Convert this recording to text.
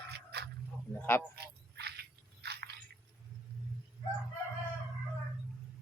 นะครับ